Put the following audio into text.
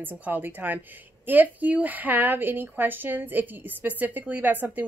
Some quality time. If you have any questions, if you specifically about something